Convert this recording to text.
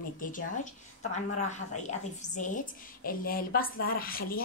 الدجاج. طبعا ما راح أضيف زيت. البصلة راح أخليها.